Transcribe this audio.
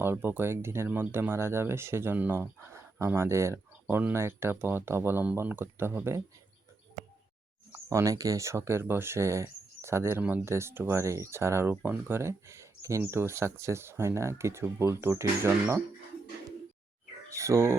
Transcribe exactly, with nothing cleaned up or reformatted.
অল্প কয়েকদিনের মধ্যে মারা যাবে। সেজন্য আমাদের অন্য একটা পথ অবলম্বন করতে হবে। অনেকে শখের বসে ছাদের মধ্যে স্ট্রবেরি চারা রোপণ করে, কিন্তু সাকসেস হয় না কিছু ভুল ত্রুটির জন্য। সো।